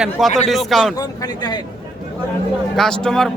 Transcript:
কত discount? Customer.